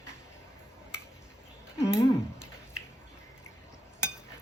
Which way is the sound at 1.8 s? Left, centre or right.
Centre.